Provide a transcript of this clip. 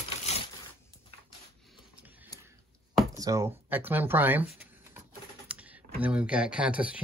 So X-Men Prime. And then we've got Contest of